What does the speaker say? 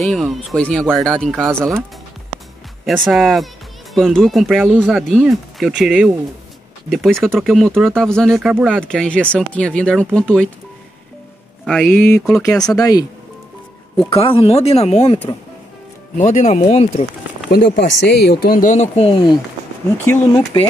Tem umas coisinhas guardadas em casa lá. Essa Pandur eu comprei ela usadinha, que eu tirei o... Depois que eu troquei o motor eu tava usando ele carburado, que a injeção que tinha vindo era 1.8. Aí coloquei essa daí. O carro no dinamômetro, quando eu passei, eu tô andando com 1 quilo no pé.